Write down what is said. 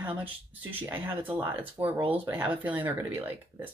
How much sushi I have, it's a lot. It's 4 rolls, but I have a feeling they're going to be like this.